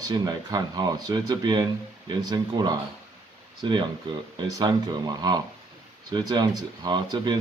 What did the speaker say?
线来看哈，所以这边延伸过来是两格，三格嘛哈，所以这样子，好，这边。